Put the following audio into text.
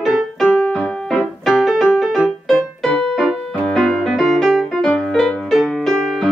(no speech)